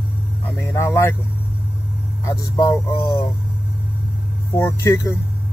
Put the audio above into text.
I mean, I like them. I just bought 4 kicker.